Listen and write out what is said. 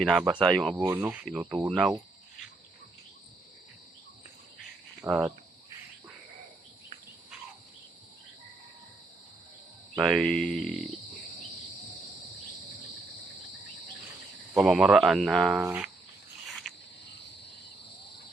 Binabasa yung abono, tinutunaw. At may pamamaraan na.